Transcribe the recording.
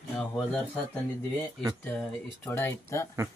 ನಾವು ಹೋದ ವರ್ಷ ತಂದಿದ್ವಿ, ಇಷ್ಟ ಇಷ್ಟ ಒಡ ಇತ್ತ.